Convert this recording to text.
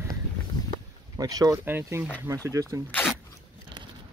Like short anything, my suggestion.